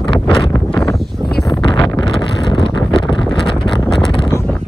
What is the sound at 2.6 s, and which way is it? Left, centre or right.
Vehicle, centre.